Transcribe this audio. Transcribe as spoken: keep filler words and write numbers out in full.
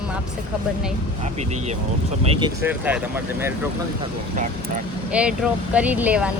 આપશે ખબર નહીં. આપી દઈએ. વોટ્સઅપમાં એક એક શેર થાય, તમારે જે મેર ડ્રોપ નથી થતું, ટાક ટાક. એર ડ્રોપ કરી જ લેવાનું.